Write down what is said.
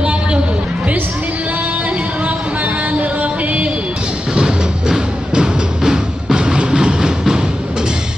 Bismillahirrahmanirrahim.